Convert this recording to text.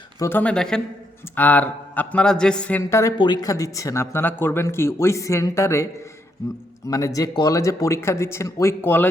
প্রথমে দেখেন, আর আপনারা যে সেন্টারে পরীক্ষা দিচ্ছেন আপনারা করবেন কি, ওই সেন্টারে মানে যে কলেজে পরীক্ষা দিচ্ছেন ওই কলেজ।